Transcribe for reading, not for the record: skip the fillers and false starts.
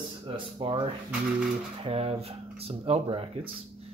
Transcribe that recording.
Spar, you have some L brackets.